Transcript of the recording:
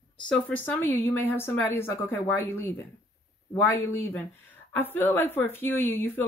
So for some of you, you may have somebody who's like, okay, why are you leaving? Why are you leaving? I feel like for a few of you, you feel